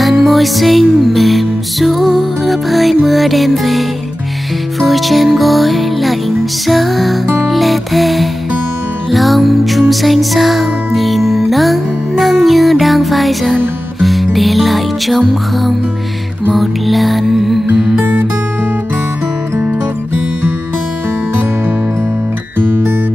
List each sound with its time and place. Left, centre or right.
0.0 s music: centre
17.6 s music: right
22.6 s music: right